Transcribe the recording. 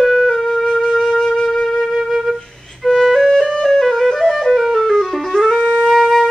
(no speech)